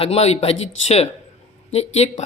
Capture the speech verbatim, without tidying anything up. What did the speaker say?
ભાગમાં વિભાજિત છે. એક.